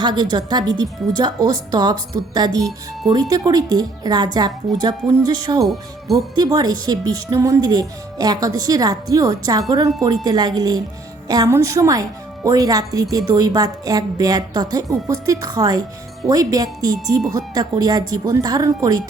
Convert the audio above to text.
যথাবিধি পূজা ও স্তব স্তুত্যাদি করিতে করিতে রাজা পূজা পুঞ্জ সহ ভক্তিভরে সে বিষ্ণু মন্দিরে একাদশী রাত্রিও জাগরণ করিতে লাগিলেন। এমন সময় ওই রাত্রিতে দৈবাৎ এক ব্যাধ তথায় উপস্থিত হয়। ওই ব্যক্তি জীব হত্যা করিয়া জীবন ধারণ করিত।